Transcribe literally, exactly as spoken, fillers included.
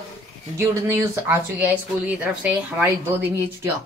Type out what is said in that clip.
Good news आ चुकी है school की तरफ से, हमारी दो दिन की छुट्टियाँ।